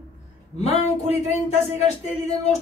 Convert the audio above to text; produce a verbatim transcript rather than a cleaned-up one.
Manco i trentasei castelli del nostro.